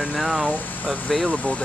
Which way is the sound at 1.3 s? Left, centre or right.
Left.